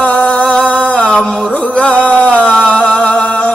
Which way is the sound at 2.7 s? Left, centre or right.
Left.